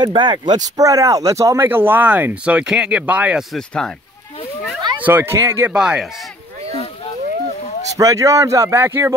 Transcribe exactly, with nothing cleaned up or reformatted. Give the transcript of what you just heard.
Head back. Let's spread out. Let's all make a line so it can't get by us this time. So it can't get by us. Spread your arms out back here, boys.